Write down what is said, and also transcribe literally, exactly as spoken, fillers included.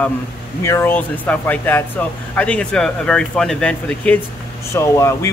Um, murals and stuff like that. So I think it's a, a very fun event for the kids. So uh, we